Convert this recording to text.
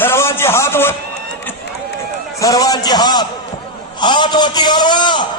सर्वांचे हात वर, सर्वांचे हात हात वरती घालवा.